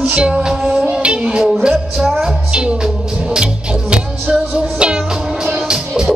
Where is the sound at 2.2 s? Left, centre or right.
Right.